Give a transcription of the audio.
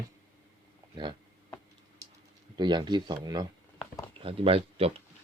นะ ตัวอย่างที่2เนาะ อธิบายจบ